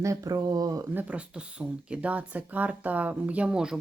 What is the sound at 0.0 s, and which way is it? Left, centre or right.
Speech, right.